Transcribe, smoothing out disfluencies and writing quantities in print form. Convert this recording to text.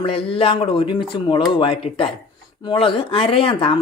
നമ്മളെല്ലാം കൂടെ ഒരുമിച്ച് മുളകുമായിട്ടിട്ടാൽ മുളക് അരയാൻ.